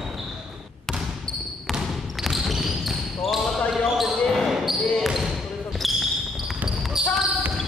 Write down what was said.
そう、またいいよ、